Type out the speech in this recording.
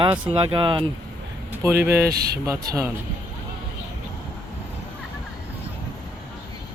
গাছ লাগান, পরিবেশ বাঁচান।